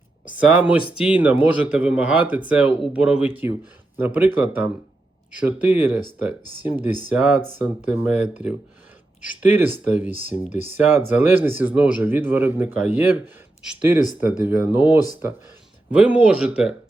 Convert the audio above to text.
Самостійно можете вимагати це у боровиків. Наприклад, там 470 сантиметрів, 480, в залежності знову ж від виробника, є 490. Ви можете.